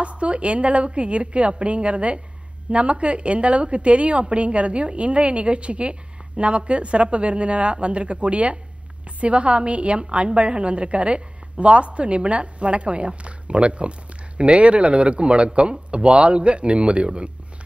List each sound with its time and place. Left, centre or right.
0.0 s a woman's voice: right